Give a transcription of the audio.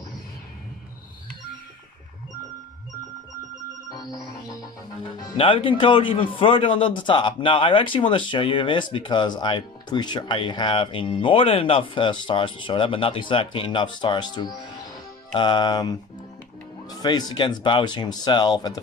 Now we can go even further on the top. Now, I actually want to show you this because I'm pretty sure I have more than enough stars to show that, but not exactly enough stars to face against Bowser himself at the